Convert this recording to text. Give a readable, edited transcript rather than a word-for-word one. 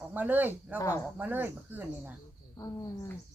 ออกมาเลย เราเว้าออกมาเลยเมื่อคืนนี่นะ อืม